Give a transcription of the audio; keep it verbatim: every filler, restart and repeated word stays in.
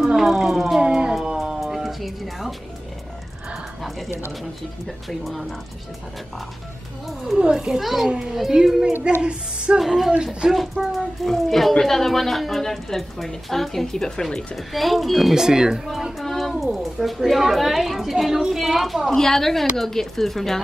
Look at that. I can change it out. Yeah. I'll give you another one so you can put a clean one on after she's had her bath. Look at that. You made that is so adorable. Yeah, I'll put the other one on her crib for you so you can keep it for later. Thank you. Let me see her. Welcome. You alright? You doing okay? Yeah, they're gonna go get food from down.